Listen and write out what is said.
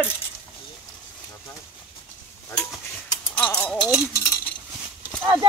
Oh.